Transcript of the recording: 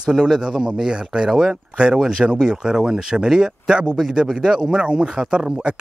الأولاد هذوما مياه القيروان، القيروان الجنوبية والقيروان الشمالية، تعبوا بالكدا بالكدا ومنعوا من خطر مؤكد.